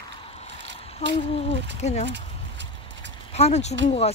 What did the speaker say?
아이고, 어떡하냐. 반은 죽은 것 같아.